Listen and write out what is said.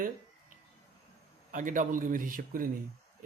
আগে ডাবল গেমের হিসেব করে নিই।